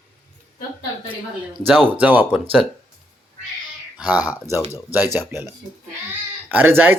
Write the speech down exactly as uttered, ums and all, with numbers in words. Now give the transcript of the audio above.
तडतडी भरल्यावर. जाऊ जाऊ आपण, चल. हा हा, जाऊ जाऊ, जायचं आपल्याला. अरे जायचं.